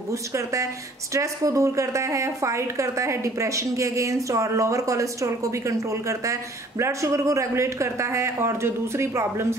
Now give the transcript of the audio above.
Boost करता है, stress को दूर करता है, फाइट करता है डिप्रेशन के अगेंस्ट और लोअर कोलेस्ट्रॉल को भी कंट्रोल करता है, ब्लड शुगर को रेगुलेट करता है और जो दूसरी प्रॉब्लम्स।